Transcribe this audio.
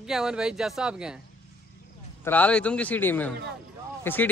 क्या अमन भाई जैसा आप क्या हैं? तलाल भाई तुम किसकी टीम में हो? किसकी?